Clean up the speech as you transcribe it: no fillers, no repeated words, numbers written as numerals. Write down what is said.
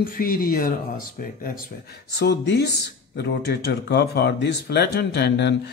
Inferior aspect. So this rotator cuff or this flattened tendon